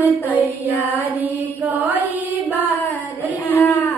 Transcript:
तैयारी कई बार।